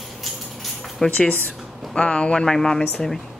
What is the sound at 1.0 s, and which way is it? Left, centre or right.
Speech, centre.